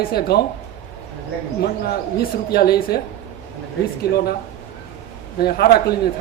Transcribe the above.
છે ઘઉં મણના 20 રૂપિયા લે છે, 20 કિલોના, ને સારા ક્લીન.